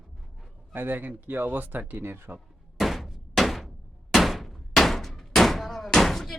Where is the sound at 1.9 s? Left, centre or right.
Right.